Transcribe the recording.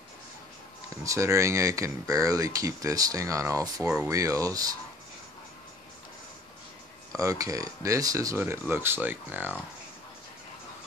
Considering it can barely keep this thing on all four wheels. Okay, this is what it looks like now.